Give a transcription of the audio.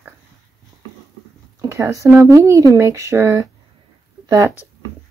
Okay, so now we need to make sure that